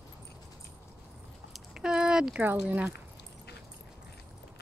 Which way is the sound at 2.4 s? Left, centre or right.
Right.